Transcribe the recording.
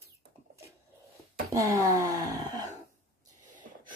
Bah.